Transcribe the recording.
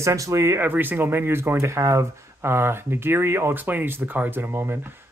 Essentially, every single menu is going to have nigiri. I'll explain each of the cards in a moment.